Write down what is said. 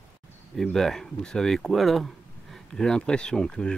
Et ben, vous savez quoi là? J'ai l'impression que je